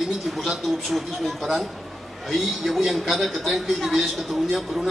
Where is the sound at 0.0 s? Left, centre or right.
Centre.